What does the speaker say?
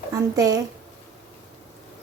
అంతే.